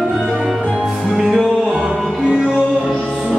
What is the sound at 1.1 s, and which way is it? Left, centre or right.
Music, centre.